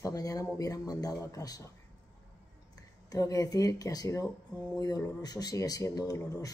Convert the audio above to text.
Esta mañana me hubieran mandado a casa. Tengo que decir que ha sido muy doloroso, sigue siendo doloroso.